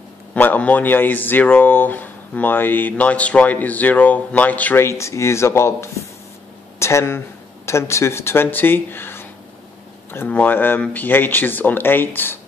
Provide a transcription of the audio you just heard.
My ammonia is 0, my nitrite is 0, nitrate is about 10 to 20, and my pH is on 8.